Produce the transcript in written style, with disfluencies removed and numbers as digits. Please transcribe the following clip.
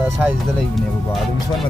ꯁ꯭ꯋꯥꯏꯁꯤꯗ ꯂꯩꯕꯅꯦꯕꯀꯣ꯫ ꯑꯗꯨꯝ ꯁꯣꯝ।